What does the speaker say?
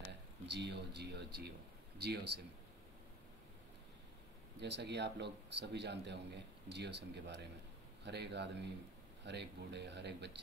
है जियो जियो जियो जियो सिम। जैसा कि आप लोग सभी जानते होंगे जियो सिम के बारे में, हर एक आदमी, हर एक बूढ़े, हर एक बच्चे।